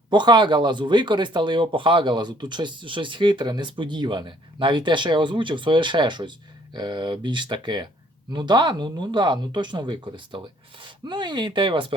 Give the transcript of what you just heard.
По Хагалазу, використали його по Хагалазу. Тут щось хитре, несподіване. Навіть те, що я озвучив, це ще щось більш таке. Ну да, ну да, ну точно використали. Ну і Тейвас.